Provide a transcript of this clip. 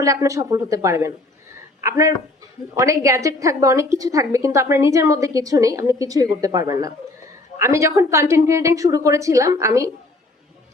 আপনি সফল হতে পারবেন। আপনার অনেক গ্যাজেট থাকবে, অনেক কিছু থাকবে, কিন্তু আপনার নিজের মধ্যে কিছু নেই, আপনি কিছুই করতে পারবেন না। আমি যখন কন্টেন্ট ক্রিয়েটিং শুরু করেছিলাম, আমি